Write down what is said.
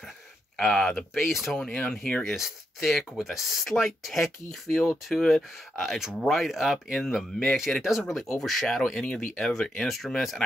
The bass tone in here is thick with a slight techie feel to it. It's right up in the mix, yet it doesn't really overshadow any of the other instruments. And